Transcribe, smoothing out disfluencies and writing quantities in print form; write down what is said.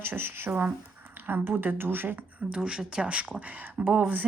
Що буде дуже, дуже тяжко, бо в